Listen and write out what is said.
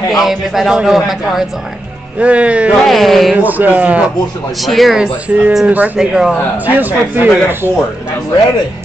Game if I don't know what my cards are. Hey. Hey. Cheers to the birthday girl. Cheers for I got a 4. I'm ready.